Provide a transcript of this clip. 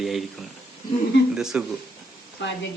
ആയിരിക്കുന്നു. ഇത് സുഖു.